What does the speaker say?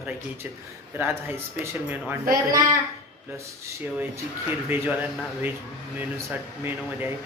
घ्यायचे. तर आज आहे स्पेशल मेनू अंडा करी प्लस शेवयाची खीर. व्हेजवाल्यांना व्हेज मेनूसाठी मेनूमध्ये आहे.